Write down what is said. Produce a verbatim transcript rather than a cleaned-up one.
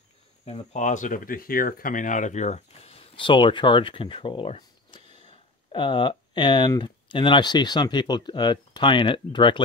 and the positive to here coming out of your solar charge controller. Uh, and, and then I see some people uh, tying it directly.